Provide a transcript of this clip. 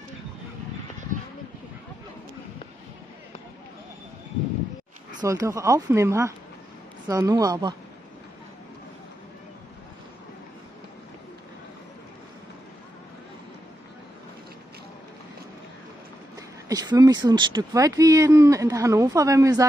Sollte auch aufnehmen, ha? So, nur aber. Ich fühle mich so ein Stück weit wie in Hannover, wenn wir sagen,